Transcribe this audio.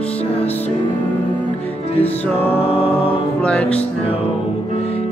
Shall soon dissolve like snow.